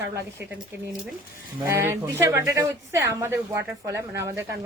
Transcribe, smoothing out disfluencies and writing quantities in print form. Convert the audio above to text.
লাগে সেটা নিয়ে নেবেন। দিশার বার্থডেটা হচ্ছে আমাদের ওয়াটারফলে, মানে আমাদের।